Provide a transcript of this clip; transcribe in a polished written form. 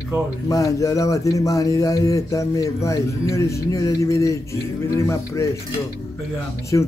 Mangia, lavati le mani, dai retta a me, vai, signore e signori, arrivederci, ci vedremo a presto. Speriamo. Se un